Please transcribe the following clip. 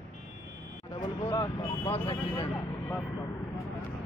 44 बस एक्सीडेंट। बस।